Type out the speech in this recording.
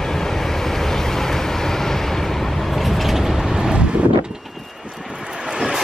(no speech)